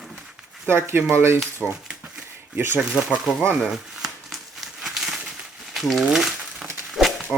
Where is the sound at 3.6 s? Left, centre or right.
Centre.